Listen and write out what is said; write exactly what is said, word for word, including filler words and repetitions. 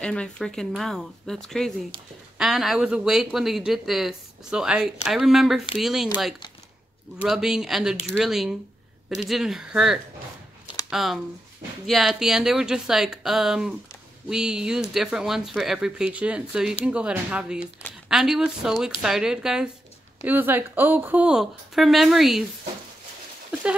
In my freaking mouth. That's crazy. And I was awake when they did this. So I, I remember feeling like rubbing and the drilling, but it didn't hurt. Um, yeah, at the end they were just like, um, we use different ones for every patient, so you can go ahead and have these. Andy was so excited, guys. He was like, oh, cool, for memories. What the